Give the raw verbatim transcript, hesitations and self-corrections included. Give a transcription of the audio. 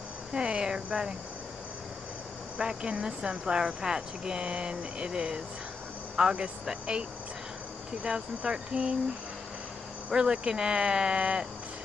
Hey everybody, back in the sunflower patch again. It is August the eighth, two thousand thirteen. We're looking at